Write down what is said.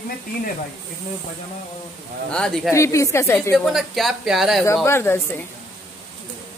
में तीन है भाई, इसमें पजामा और हाँ, दिखा। 3 पीस का सेट है। देखो ना, क्या प्यारा है, वाह। जबरदस्त है।